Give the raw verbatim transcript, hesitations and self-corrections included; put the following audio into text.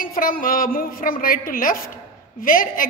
From uh, move from right to left, where.